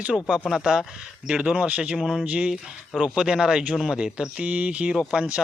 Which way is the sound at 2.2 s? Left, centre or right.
Right.